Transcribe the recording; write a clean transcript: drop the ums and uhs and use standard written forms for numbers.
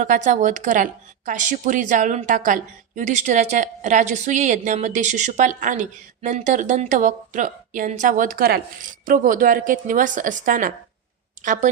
वध कराल. काशीपुरी जाळून टाकाल. युधिष्ठिराच्या राजसूय यज्ञामध्ये शिशुपाल आणि नंतर दंतवक्त्र यांचा वध कराल. प्रभो, द्वारकेत निवास असताना आपण.